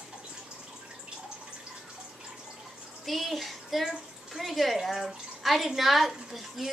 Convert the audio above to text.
They're pretty good. I did not use.